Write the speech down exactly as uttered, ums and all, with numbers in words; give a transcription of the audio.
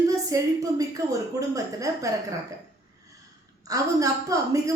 செழிப்பு மிக்க ஒரு குடும்பத்தில் பிறக்கிறாங்க. அவங்க அப்பா மிகவும்.